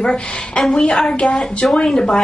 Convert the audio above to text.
And we are joined by